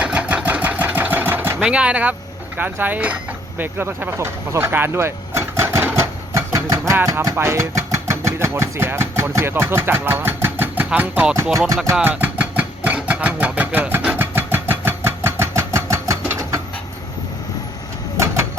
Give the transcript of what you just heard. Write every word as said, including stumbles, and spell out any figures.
ไม่ง่ายนะครับ การใช้เบรกเกอร์ต้องใช้ประสบประสบการณ์ด้วย สุ่มสี่สุ่มห้าทำไปมันจะมีแต่ผลเสียผลเสียต่อเครื่องจักรเรานะ ทั้งต่อตัวรถแล้วก็ ทั้งหัวเบรกเกอร์